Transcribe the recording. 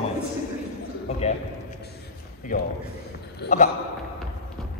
オッケー。いくよ。赤。